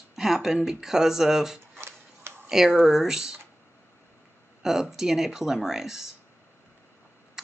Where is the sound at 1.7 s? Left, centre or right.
Right.